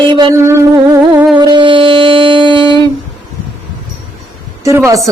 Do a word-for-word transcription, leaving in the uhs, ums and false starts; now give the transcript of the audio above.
இறைவன் ஊரே. திருவாசகம்.